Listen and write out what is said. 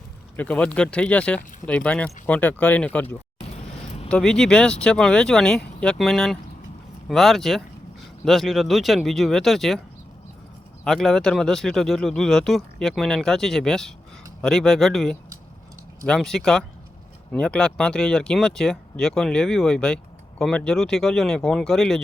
એટલે કે વધઘટ થઈ જશે, તો એ ભાઈને કોન્ટેક કરીને કરજો. તો બીજી ભેંસ છે પણ વેચવાની, એક મહિનાની વાર છે, 10 લીટર દૂધ છે ને બીજું વેતર છે. આગલા વેતરમાં 10 લીટર જેટલું દૂધ હતું. એક મહિનાની કાચી છે ભેંસ. હરિભાઈ ગઢવી, ગામ સિક્કા ને 1,35,000 કિંમત છે. જે કોઈને લેવી હોય ભાઈ, કોમેન્ટ જરૂરથી કરજો ને ફોન કરી લેજો.